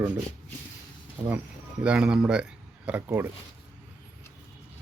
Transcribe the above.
ഉണ്ട്. അപ്പം ഇതാണ് നമ്മുടെ റെക്കോർഡ്.